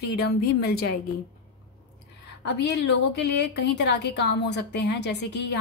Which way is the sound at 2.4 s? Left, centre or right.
Left.